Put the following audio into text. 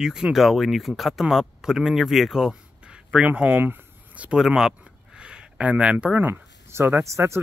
You can go and you can cut them up, put them in your vehicle, bring them home, split them up, and then burn them. So that's